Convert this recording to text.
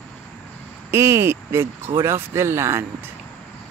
Eat the good of the land.